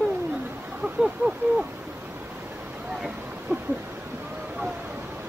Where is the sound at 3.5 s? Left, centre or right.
Right.